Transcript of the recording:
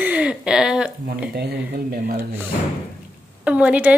Monetize হৈ গ'ল, বেমাৰ হৈ গ'ল। মনিটাইজ।